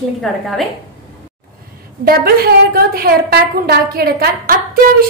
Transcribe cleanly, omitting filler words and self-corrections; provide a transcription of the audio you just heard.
കടക്കാവേ. Double hair growth hair pack ഉണ്ടാക്കിയെടുക്കാൻ അത്യാവശ്യം.